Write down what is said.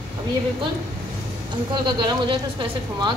अब ये बिल्कुल हल्का हल्का गर्म हो जाए तो इसको ऐसे घुमा।